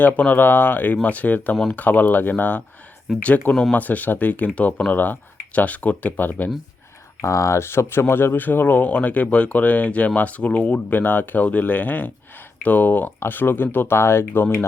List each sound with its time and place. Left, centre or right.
0.0 s speech: left
7.2 s speech: left